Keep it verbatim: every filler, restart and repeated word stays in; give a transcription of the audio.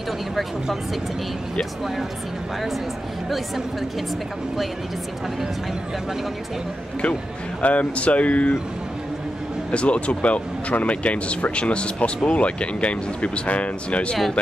You don't need a virtual thumbstick to aim, you can Yeah. just fly around the scene and fire. So it's really simple for the kids to pick up and play, and they just seem to have a good time with them running on your table. Cool. Um, so there's a lot of talk about trying to make games as frictionless as possible, like getting games into people's hands, you know, small Yeah.